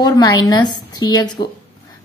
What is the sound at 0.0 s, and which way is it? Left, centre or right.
A woman's voice, centre.